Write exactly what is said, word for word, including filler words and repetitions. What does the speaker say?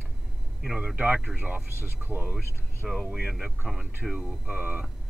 You know, their doctor's office is closed, so we end up coming to uh,